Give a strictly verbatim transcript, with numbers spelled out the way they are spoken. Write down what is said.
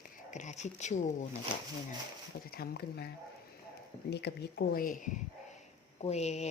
กระดาษทิชชู่นะเจ้านี่นะก็จะทำขึ้นมา นี่ก็มีกล้วย กล้วย